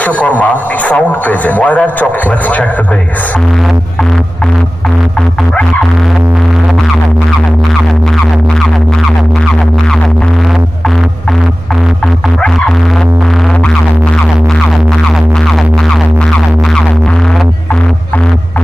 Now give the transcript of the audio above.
Vishwakarma sound present ময়রার Chak. Let's check the bass.